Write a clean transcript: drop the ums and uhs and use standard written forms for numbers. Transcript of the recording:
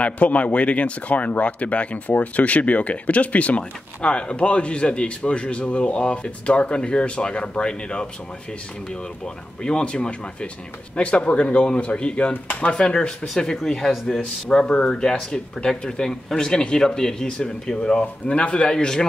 I put my weight against the car and rocked it back and forth, so it should be okay. But just peace of mind. All right, apologies that the exposure is a little off. It's dark under here, so I gotta brighten it up, so my face is gonna be a little blown out. But you won't see much of my face anyways. Next up, we're gonna go in with our heat gun. My fender specifically has this rubber gasket protector thing. I'm just gonna heat up the adhesive and peel it off. And then after that, you're just gonna